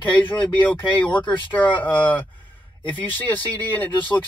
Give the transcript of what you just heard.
Occasionally Be Okay Orchestra. If you see a CD and it just looks